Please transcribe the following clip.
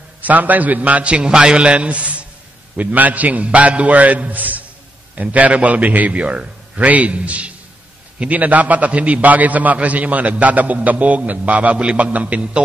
Sometimes with matching violence, with matching bad words, and terrible behavior. Rage. Hindi na dapat at hindi bagay sa mga Christian yung mga nagdadabog-dabog, nagbababulibag ng pinto.